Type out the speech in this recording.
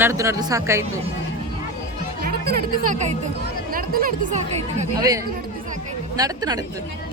ನಡೆದು ನಡೆದು ಸಾಕಾಯ್ತು. ನಡ್ದು ನಡ್ದು ಸಾಕಾಯ್ತು, ನಡ್ದು ನಡ್ದು ಸಾಕಾಯ್ತು. ಅವೇ. ನಡ್ದು ಸಾಕಾಯ್ತು. ನಡ್ದು ನಡ್ದು.